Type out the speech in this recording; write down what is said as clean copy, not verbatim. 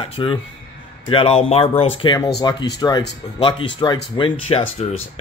True. We got all Marlboros, Camels, Lucky Strikes, Lucky Strikes, Winchesters.